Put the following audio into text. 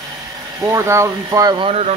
4,500 on